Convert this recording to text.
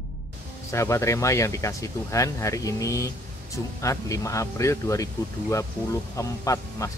Sahabat Rhema yang dikasih Tuhan, hari ini Jumat 5 April 2024 masih